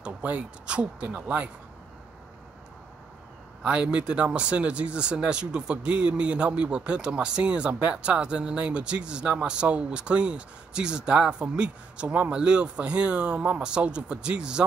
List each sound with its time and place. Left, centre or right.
0.0 s speech: centre
3.6 s speech: centre